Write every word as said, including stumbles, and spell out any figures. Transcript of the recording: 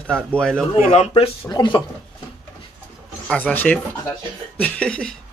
Start boil up. Roll and press. Come so. As a chef. As a chef.